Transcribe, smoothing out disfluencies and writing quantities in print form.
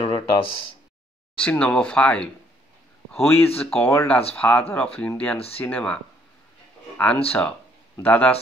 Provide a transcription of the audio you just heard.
Herodotus. Question number 5. Who is called as father of Indian cinema? Answer: Dada.